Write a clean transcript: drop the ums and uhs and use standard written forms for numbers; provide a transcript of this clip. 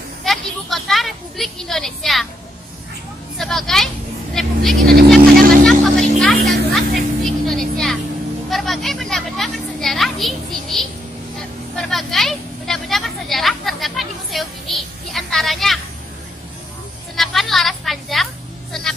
Dan ibu kota Republik Indonesia sebagai Republik Indonesia pada masa pemerintahan darurat Republik Indonesia. Berbagai benda-benda bersejarah di sini, berbagai benda-benda bersejarah terdapat di museum ini, di antaranya senapan laras panjang, senapan.